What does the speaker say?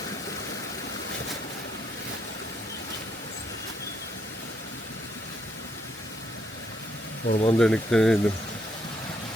Orman derinliklerine indim.